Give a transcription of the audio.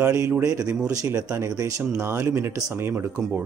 ാളിയിലൂടെ രതിമൂർച്ചയിലെത്താൻ ഏകദേശം 4 മിനിറ്റ് സമയമെടുക്കുമ്പോൾ.